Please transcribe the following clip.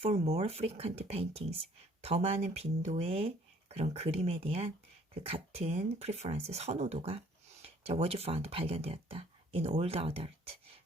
For more frequent paintings, 더 많은 빈도의 그런 그림에 대한 그 같은 preference, 선호도가 자, was found, 발견되었다. In older adult.